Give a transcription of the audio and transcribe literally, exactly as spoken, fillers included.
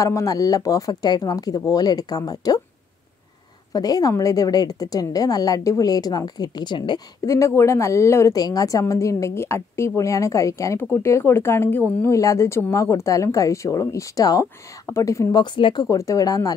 ആറുമ്പോൾ നല്ല പെർഫെക്റ്റ് ആയിട്ട് നമുക്കിതുപോലെ എടുക്കാൻ പറ്റും. അപ്പോൾ അതേ നമ്മളിതിവിടെ എടുത്തിട്ടുണ്ട്. നല്ല അടിപൊളിയായിട്ട് നമുക്ക് കിട്ടിയിട്ടുണ്ട്. ഇതിന്റെ കൂടെ നല്ലൊരു തേങ്ങാ ചമ്മന്തി ഉണ്ടെങ്കിൽ അടിപൊളിയാണ് കഴിക്കാൻ. ഇപ്പോൾ കുട്ടികൾക്ക് കൊടുക്കുകയാണെങ്കിൽ ഒന്നുമില്ലാതെ ചുമ്മാ കൊടുത്താലും കഴിച്ചോളും, ഇഷ്ടമാവും. അപ്പോൾ ടിഫിൻ ബോക്സിലൊക്കെ കൊടുത്തു വിടാൻ നല്ല.